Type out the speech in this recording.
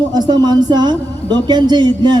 असं माणसा डोक्यांचे विज्ञान.